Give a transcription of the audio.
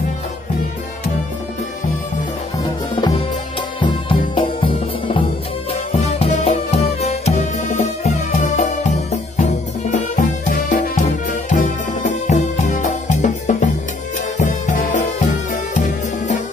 (no speech)